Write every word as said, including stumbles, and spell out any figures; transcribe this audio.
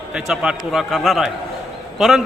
त्याचा पाठपुरावा करणार आहे. परंतु.